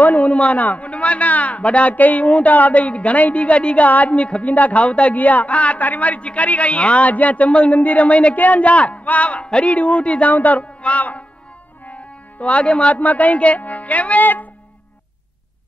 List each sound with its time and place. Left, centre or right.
0.0 s a man's voice: left